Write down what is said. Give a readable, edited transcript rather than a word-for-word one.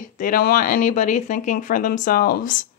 They don't want anybody thinking for themselves.